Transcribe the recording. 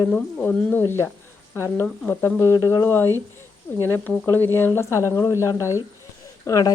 ഒന്നുമില്ല. കാരണം മൊത്തം വീടുകളുമായി ഇങ്ങനെ പൂക്കൾ വിരിയാനുള്ള സ്ഥലങ്ങളും ഇല്ലാണ്ടായി.